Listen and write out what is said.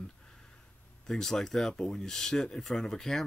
things like that. But when you sit in front of a camera,